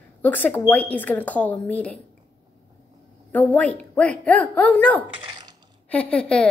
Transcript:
Looks like White is gonna call a meeting. No, White, where? Oh, no!